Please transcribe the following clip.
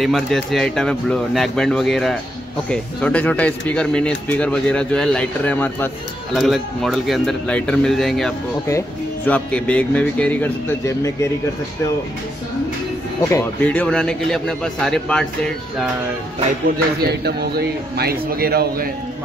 Timer जैसी item है, neck band वगैरह। ओके। छोटे छोटे speaker, mini speaker वगैरह जो है, लाइटर है हमारे पास, अलग अलग मॉडल के अंदर लाइटर मिल जाएंगे आपको। ओके। जो आपके बैग में भी कैरी कर सकते हो, जेब में कैरी कर सकते हो। ओके। और वीडियो बनाने के लिए अपने पास सारे पार्ट्स है, ट्राइपॉड जैसी आइटम हो गई, माइक्स वगैरह हो गए।